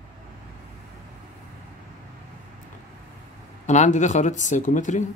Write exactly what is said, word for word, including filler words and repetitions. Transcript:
أنا عندي دي خريطة ال psychrometry.